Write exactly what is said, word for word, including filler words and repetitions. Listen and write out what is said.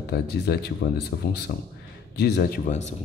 Tá desativando essa função. Desativando essa